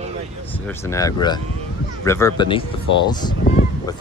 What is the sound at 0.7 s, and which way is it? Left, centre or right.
Speech, centre.